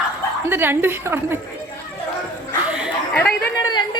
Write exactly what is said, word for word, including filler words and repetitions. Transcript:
എന്ത് രണ്ടുപേരും? എടാ, ഇതെന്നാടാ രണ്ട്?